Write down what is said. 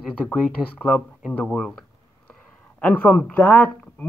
Is the greatest club in the world. And from that